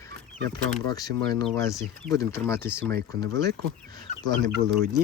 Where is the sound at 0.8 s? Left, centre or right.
Centre.